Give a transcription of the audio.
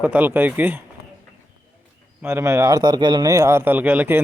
ఒక తలకాయకి మరి 6 తలకాయలు ఉన్నాయి. 6 తలకాయలకి.